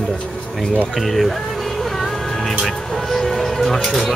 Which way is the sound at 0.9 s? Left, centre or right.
Centre.